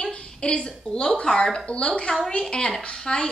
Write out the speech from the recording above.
It is low carb, low calorie, and high